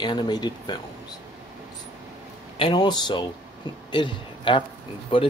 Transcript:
Animated films. And also, but